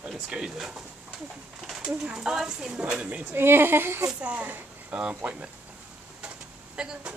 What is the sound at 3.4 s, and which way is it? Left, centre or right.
Speech, right.